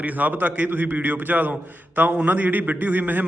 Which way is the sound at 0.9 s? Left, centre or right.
Right.